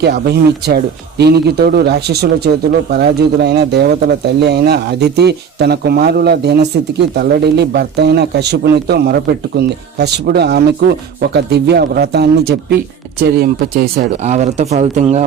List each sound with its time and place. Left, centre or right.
0.0 s speech: right
14.3 s speech: right